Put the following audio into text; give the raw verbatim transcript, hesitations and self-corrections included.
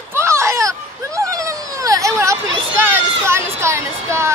It went up in the sky, the sky, in the sky, in the sky.